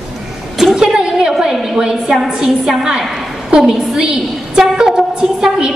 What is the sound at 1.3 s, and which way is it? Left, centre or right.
A woman's voice, centre.